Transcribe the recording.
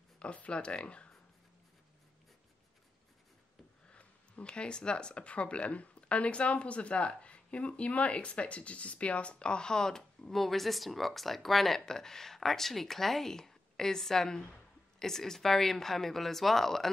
of flooding. Okay, so that's a problem. And examples of that, you might expect it to just be our hard, more resistant rocks like granite, but actually clay is very impermeable as well.